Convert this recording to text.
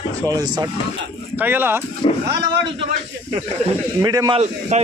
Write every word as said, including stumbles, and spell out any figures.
सोळाशे साठ. काय गेला? मीडियम माल काय?